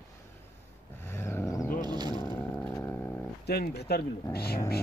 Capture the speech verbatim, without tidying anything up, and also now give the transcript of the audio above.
Ten beter bilo.